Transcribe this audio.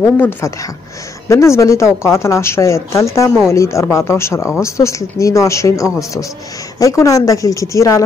ومنفتحة. بالنسبة لتوقعات العشرية الثالثة مواليد 14 أغسطس ل 22 أغسطس، هيكون عندك الكتير على.